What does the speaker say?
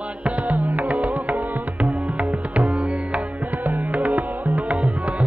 (no speech)